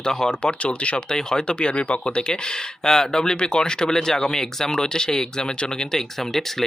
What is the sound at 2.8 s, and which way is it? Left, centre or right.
Speech, centre.